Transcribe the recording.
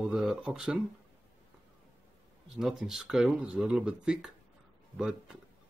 The oxen. It's not in scale, it's a little bit thick, but